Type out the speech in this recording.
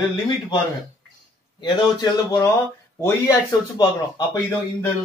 Limit பாருங்க, எதை வச்சு எழுத போறோம்? ஒய் ஆக்ஸ் வச்சு பாக்குறோம். அப்ப இது இந்த.